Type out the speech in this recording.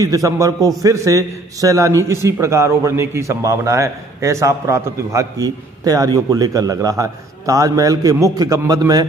दिसंबर को फिर से सैलानी इसी प्रकार उमड़ने की संभावना है, ऐसा पुरातत्व विभाग की तैयारियों को लेकर लग रहा है। ताजमहल के मुख्य गुंबद में।